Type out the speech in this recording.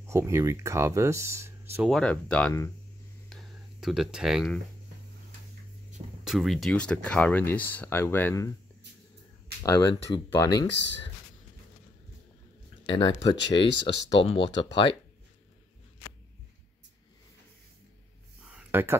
Hope he recovers. So what I've done to the tank to reduce the current is I went to Bunnings and I purchased a stormwater pipe. I cut